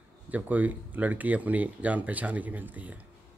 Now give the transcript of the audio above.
जब कोई लड़की अपनी जान पहचान की मिलती है।